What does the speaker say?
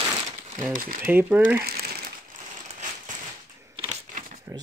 There's the paper. There's